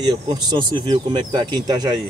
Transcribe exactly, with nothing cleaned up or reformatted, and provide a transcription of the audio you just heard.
E a construção civil, como é que tá aqui em Itajaí?